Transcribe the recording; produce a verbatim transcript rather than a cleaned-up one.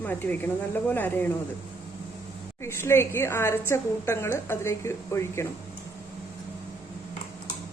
മാറ്റി വെക്കണം. നല്ലപോലെ അരയണം അത്. ഫിഷിലേക്ക് അരച്ച കൂട്ടങ്ങൾ അതിലേക്ക് ഒഴിക്കണം.